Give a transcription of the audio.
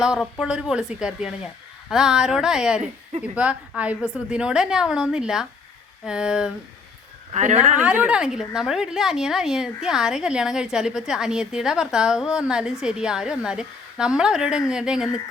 ഉറപ്പുള്ളൊരു പോളിസിക്കാരത്തിയാണ് ഞാൻ. അത് ആരോടായാലും, ഇപ്പൊ ശ്രുതിനോട് തന്നെ ആവണമെന്നില്ല, ആരോടാണെങ്കിലും. നമ്മുടെ വീട്ടിൽ അനിയൻ അനിയത്തി ആരെ കല്യാണം കഴിച്ചാലും, ഇപ്പൊ അനിയത്തിയുടെ ഭർത്താവ് വന്നാലും ശരി, ആര് വന്നാലും നമ്മളവരോട് എങ്ങനെ എങ്ങനെ നിൽക്കുന്നു.